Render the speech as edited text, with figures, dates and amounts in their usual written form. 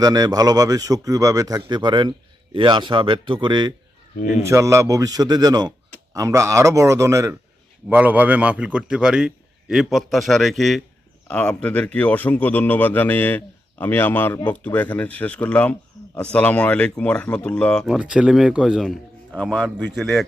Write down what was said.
ময়দানে ভালোভাবে সক্রিয়ভাবে থাকতে পারেন এ আশা ব্যক্ত করে ইনশাল্লাহ ভবিষ্যতে যেন আমরা আরও বড় ধরনের ভালোভাবে মাহফিল করতে পারি এই প্রত্যাশা রেখে আপনাদেরকে অসংখ্য ধন্যবাদ জানিয়ে আমি আমার বক্তব্য এখানে শেষ করলাম। আসসালামু আলাইকুম রহমতুল্লাহ। তোমার ছেলে মেয়ে কয়জন? আমার দুই ছেলে এক।